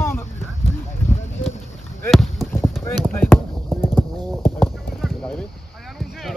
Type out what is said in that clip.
Oui, allez.